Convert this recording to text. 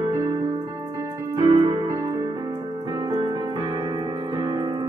(no speech)